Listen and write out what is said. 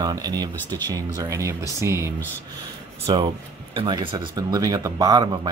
On any of the stitchings or any of the seams. So, and like I said, it's been living at the bottom of my